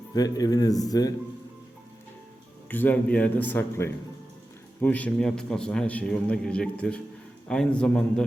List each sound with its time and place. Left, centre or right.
0.1 s a man's voice: centre
2.6 s a man's voice: centre